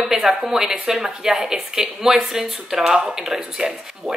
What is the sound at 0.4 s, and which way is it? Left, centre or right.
A woman's voice, centre.